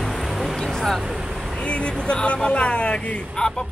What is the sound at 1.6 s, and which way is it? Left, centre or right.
Speech, left.